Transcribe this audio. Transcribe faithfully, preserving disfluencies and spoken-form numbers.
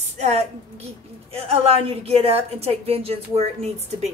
uh, allowing you to get up and take vengeance where it needs to be.